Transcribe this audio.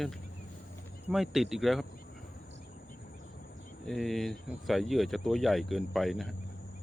ไม่ติดอีกแล้วครับ สงสัยเหยื่อจะตัวใหญ่เกินไปนะฮะ